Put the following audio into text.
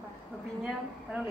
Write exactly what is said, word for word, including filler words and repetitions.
Hobinya menulis.